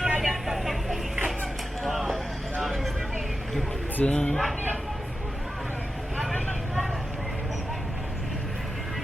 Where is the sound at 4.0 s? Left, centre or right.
Left.